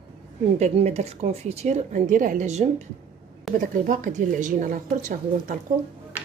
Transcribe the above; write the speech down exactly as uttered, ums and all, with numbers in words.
من بعد ما درت ال confiture غنديرها على جنب. داك الباقي ديال العجينة الآخر حتى هو نطلقو.